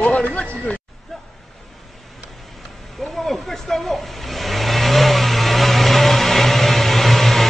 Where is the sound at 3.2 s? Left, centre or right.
Centre.